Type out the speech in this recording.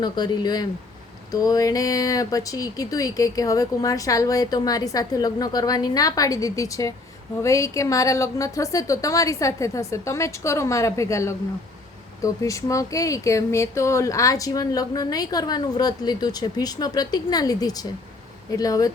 કરી લ્યો એમ. તો એણે પછી કીધું કે હવે કુમાર શાલ્વએ તો મારી સાથે લગ્ન કરવાની ના પાડી દીધી છે, હવે એ કે મારા લગ્ન થશે તો તમારી સાથે થશે, તમે જ કરો મારા ભેગા લગ્ન. તો ભીષ્મ કહે કે મેં તો આ જીવન લગ્ન નહીં કરવાનું વ્રત લીધું છે, ભીષ્મ પ્રતિજ્ઞા લીધી છે, એટલે હવે.